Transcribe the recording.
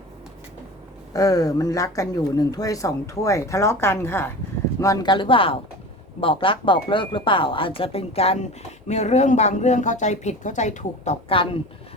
เออ มันรักกันอยู่หนึ่งถ้วยสองถ้วย ทะเลาะกันค่ะ งอนกันหรือเปล่า บอกรักบอกเลิกหรือเปล่า อาจจะเป็นการมีเรื่องบางเรื่องเข้าใจผิดเข้าใจถูกต่อกัน